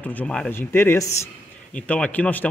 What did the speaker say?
De uma área de interesse. Então aqui nós temos